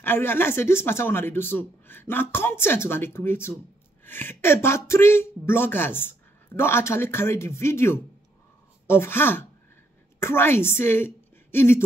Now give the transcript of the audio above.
I realize that this matter una dey do so, now content una dey create so. About 3 bloggers don actually carry the video of her crying, say he need to.